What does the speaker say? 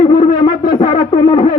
পূর্বে মাদ্রাসার আক্রমণ হয়ে।